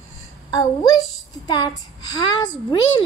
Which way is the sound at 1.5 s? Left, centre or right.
Centre.